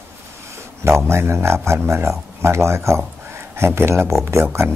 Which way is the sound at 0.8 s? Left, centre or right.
Right.